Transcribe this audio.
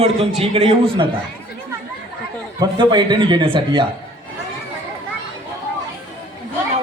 तुमची इकडे येऊच नका, फक्त पैठणी घेण्यासाठी या.